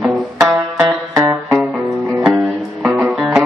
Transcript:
(no speech)